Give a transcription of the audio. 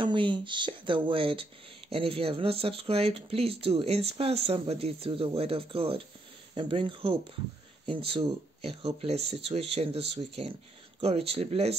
We share the word, and if you have not subscribed, please do inspire somebody through the word of God and bring hope into a hopeless situation this weekend. God richly bless.